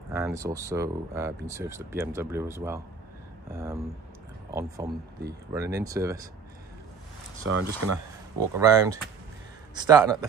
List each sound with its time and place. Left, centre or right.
0.1 s speech: centre
7.4 s speech: right
8.5 s speech: centre